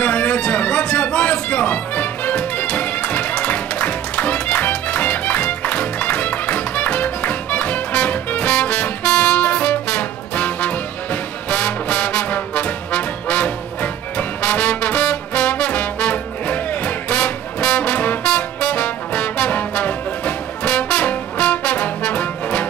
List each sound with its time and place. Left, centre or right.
0.0 s music: left
14.1 s brass instrument: left